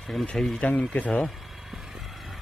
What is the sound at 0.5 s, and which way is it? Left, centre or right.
Speech, left.